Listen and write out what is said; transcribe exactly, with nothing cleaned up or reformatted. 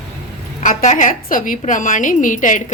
आता ह्यात चवीप्रमाणे मीठ ॲड.